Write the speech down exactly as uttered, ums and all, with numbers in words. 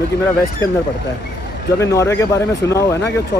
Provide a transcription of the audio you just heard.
जो कि मेरा वेस्ट के अंदर पड़ता है। जो आपने नॉर्वे के बारे में सुना हुआ है ना कि।